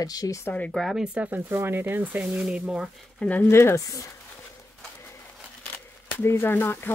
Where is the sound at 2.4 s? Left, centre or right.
Centre.